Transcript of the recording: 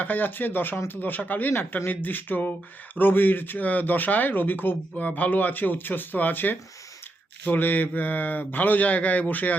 দেখা যাচ্ছে দশান্ত দশাকালীন একটা নির্দিষ্ট রবির দশায় রবি খুব ভালো আছে, উচ্চস্থ আছে, তাহলে ভালো জায়গায় বসে।